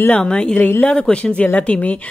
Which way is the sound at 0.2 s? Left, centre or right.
Centre.